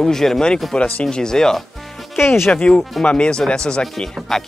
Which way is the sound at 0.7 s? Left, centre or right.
Left.